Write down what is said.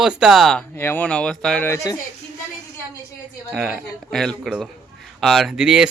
অবস্থা, এমন অবস্থা হয়ে রয়েছে। হ্যাঁ, হেল্প করে দাও। আর দিদি।